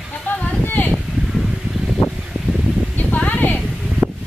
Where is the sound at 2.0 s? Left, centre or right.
Left.